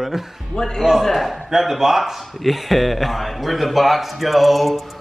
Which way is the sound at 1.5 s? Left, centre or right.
Centre.